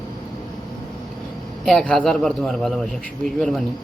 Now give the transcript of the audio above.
1000 বার তোমার ভালোবাসি, 120 বার মানি।